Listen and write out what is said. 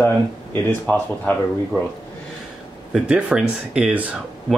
Done, it is possible to have a regrowth. The difference is